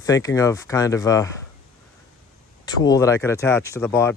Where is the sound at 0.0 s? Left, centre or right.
Centre.